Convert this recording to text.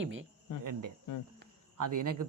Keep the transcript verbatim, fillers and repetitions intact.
என்றேன். அது எனக்கு.